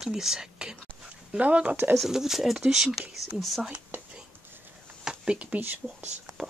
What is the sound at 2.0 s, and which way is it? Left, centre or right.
Speech, centre.